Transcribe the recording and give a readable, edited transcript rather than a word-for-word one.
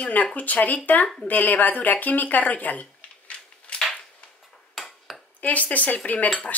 Y una cucharita de levadura química Royal. Este es el primer paso.